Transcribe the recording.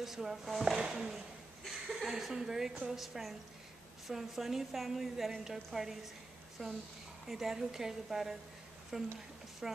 Who are far away from me, and from very close friends, from funny families that enjoy parties, from a dad who cares about us, from.